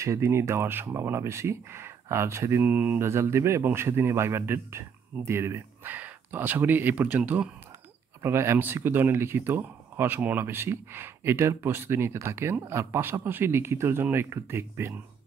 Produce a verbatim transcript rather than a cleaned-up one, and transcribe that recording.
সেদিনই দেওয়ার সম্ভাবনা বেশি, আর সেদিন রেজাল্ট দেবে এবং সেদিনই ভাইবার ডেট দিয়ে দেবে। তো আশা করি এই পর্যন্ত আপনারা এমসিকিউ ধরনের লিখিত হওয়ার সম্ভাবনা বেশি, এটার প্রস্তুতি নিতে থাকেন। আর পাশাপাশি লিখিতর জন্য একটু দেখবেন।